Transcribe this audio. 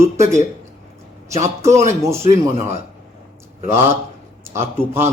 দূর থেকে চাঁদকেও অনেক মসৃণ মনে হয়। রাত আর তুফান।